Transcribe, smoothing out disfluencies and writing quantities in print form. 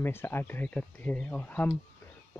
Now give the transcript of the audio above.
हमेशा आग्रह करते हैं और हम।